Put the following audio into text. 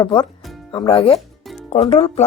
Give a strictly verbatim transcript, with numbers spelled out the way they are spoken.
পর আমরা আগে কন্ট্রোল প্লাস।